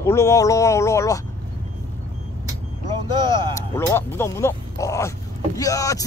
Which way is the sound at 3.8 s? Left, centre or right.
Centre.